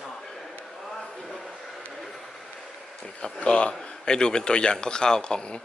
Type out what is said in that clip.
นี่ครับก็ให้ดูเป็นตัวอย่างคร่าวๆของ